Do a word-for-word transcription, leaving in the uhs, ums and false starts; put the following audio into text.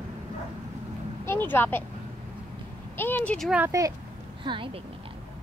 And you drop it. And you drop it. Hi, big man.